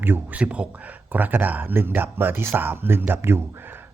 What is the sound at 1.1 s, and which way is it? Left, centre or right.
Speech, right.